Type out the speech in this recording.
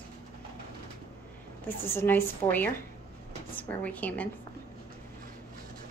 This is a nice foyer. This is where we came in from.